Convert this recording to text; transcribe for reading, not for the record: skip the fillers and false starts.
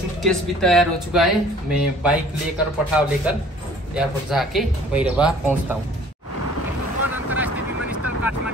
Suitcase भी तैयार हो चुका है। मैं बाइक लेकर पठाओ लेकर एयरपोर्ट जाके भैरवा पहुंचता हूँ। अंतर्राष्ट्रीय विमानस्थल।